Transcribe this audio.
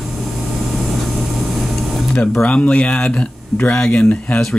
The Bromeliad Dragon has